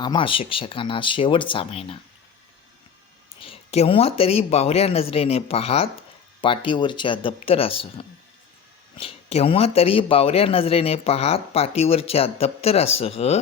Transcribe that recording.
आम्हा शिक्षकांना शेवटचा महिना. केव्हा तरी बावऱ्या नजरेने पाहात पाटीवरच्या दप्तरासह, केव्हा तरी बावऱ्या नजरेने पाहात पाटीवरच्या दप्तरासह.